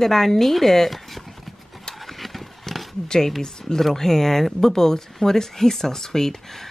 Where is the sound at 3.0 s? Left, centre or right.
Left.